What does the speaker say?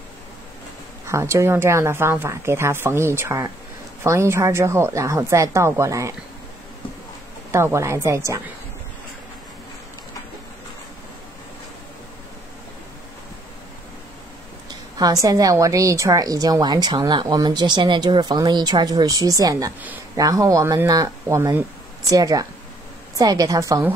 好，就用这样的方法给它缝一圈，缝一圈之后，然后再倒过来，倒过来再夹。好，现在我这一圈已经完成了，我们这现在就是缝的一圈就是虚线的，然后我们接着再给它缝。